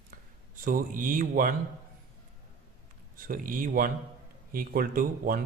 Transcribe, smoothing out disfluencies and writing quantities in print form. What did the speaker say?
So E1 equal to 1.